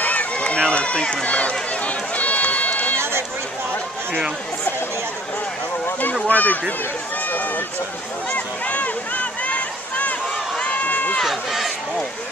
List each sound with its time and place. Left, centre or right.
0.0 s run: left
6.2 s a sound: left
7.2 s speech: left
8.3 s a sound: left
10.6 s run: left
11.2 s speech: centre